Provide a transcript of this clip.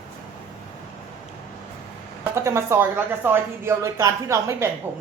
เราก็จะมาซอยเราจะซอยทีเดียวโดยการที่เราไม่แบ่งผม